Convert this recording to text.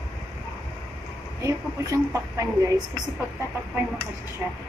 Ayoko po siyang takpan guys, kasi pag tatakpan mo kasi siya,